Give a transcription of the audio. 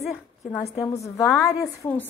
Que nós temos várias funções.